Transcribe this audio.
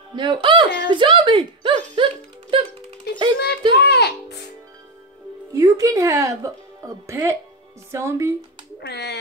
No. Oh, a zombie! It's my pet. You can have a pet zombie.